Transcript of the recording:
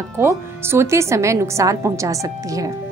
को सोते समय नुकसान पहुंचा सकती है।